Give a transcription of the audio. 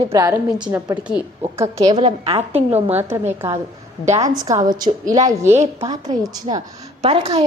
ప్రారంభించినప్పటికీ ఒక్క కేవలం యాక్టింగ్లో మాత్రమే కాదు, డ్యాన్స్ కావచ్చు, ఇలా ఏ పాత్ర ఇచ్చినా పరకాయ.